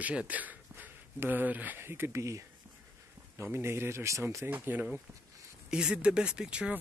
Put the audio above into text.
Shit. But he could be nominated or something, you know. Is it the best picture of